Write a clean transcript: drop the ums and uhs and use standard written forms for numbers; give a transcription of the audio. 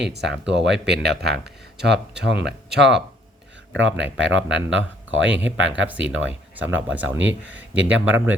3 ตัวไว้เป็นแนวทางชอบช่องไหนชอบ รอบไหนไปรอบนั้นเนาะขอให้ปังครับสีหน่อยสำหรับวันเสาร์นี้เย็นย่ำมาร่ำรวย